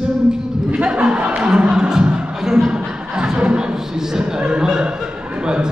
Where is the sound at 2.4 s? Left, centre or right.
Centre.